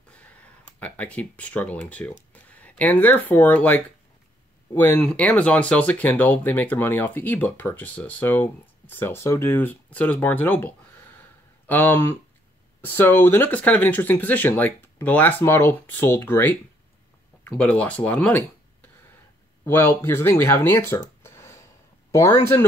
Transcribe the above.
I keep struggling to. And therefore, like, when Amazon sells a Kindle, they make their money off the ebook purchases. So does Barnes & Noble. So the Nook is kind of an interesting position. Like, the last model sold great, but it lost a lot of money. Well, here's the thing. We have an answer. Barnes &